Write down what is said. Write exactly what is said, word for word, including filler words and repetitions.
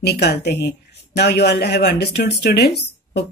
निकालते हैं। Now you all have understood students.